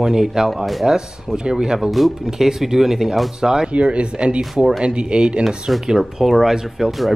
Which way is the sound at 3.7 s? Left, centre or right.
Right.